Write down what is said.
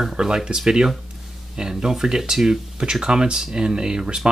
Or like this video, and don't forget to put your comments in a response.